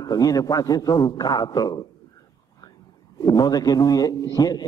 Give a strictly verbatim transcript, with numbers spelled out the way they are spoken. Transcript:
Viene quasi solcato, in modo che lui si è,